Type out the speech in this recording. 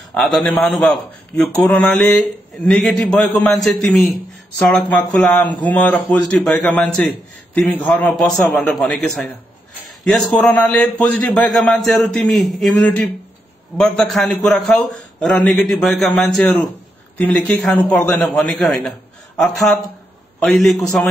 आदरणीय महानुभाव, यो कोरोनाले नेगेटिभ भएको मान्छे तिमी सडकमा खुलाम घुम र पोजिटिभ भएका मान्छे तिमी घरमा बस भनेर भनेकै छैन। यस कोरोनाले पोजिटिभ भएका मान्छेहरू तिमी इम्युनिटी वर्धक खानेकुरा खाऊ र नेगेटिभ भएका मान्छेहरू तिमीले के खानु पर्दैन भनेकै होइन। अर्थात अहिलेको समय।